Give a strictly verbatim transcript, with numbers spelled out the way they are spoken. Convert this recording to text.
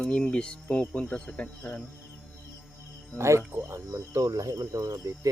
Imbis pumupunta sa, kan- sa ano? Ano ba? Ay, kuan man to, lahi man to nga bitin.